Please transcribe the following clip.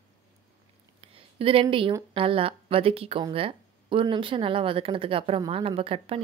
இது ரெண்டையும் நல்லா வதக்கிக்கோங்க. ஒரு நிமிஷம் நல்லா வதக்கினதுக்கு அப்புறமா நம்ம கட் பண்ணி